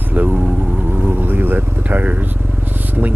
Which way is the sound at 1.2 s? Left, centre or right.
Right.